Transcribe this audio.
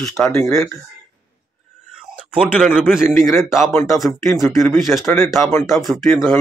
Starting rate 1400 rupees, ending rate top and top 1550 rupees. Yesterday top and top 1500.